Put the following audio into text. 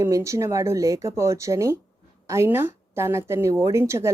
మించినవాడు లేకపోవచ్చని, అయినా తానతన్ని ఓడించగల.